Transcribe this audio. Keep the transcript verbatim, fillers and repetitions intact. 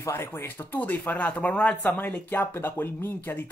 Fare questo, tu devi fare l'altro, ma non alza mai le chiappe da quel minchia di.